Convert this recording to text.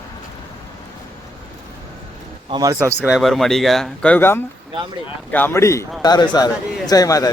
અમારા સબસ્ક્રાઈબર મળી ગયા. કયું ગામ? ગામડી. ગામડી. સારું સારું, જય માતા.